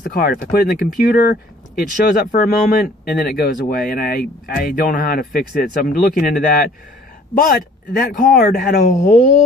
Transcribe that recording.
The card. If I put it in the computer, it shows up for a moment and then it goes away, and I don't know how to fix it, so I'm looking into that. But that card had a whole